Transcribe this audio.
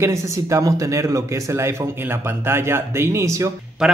Que necesitamos tener lo que es el iPhone en la pantalla de inicio. Para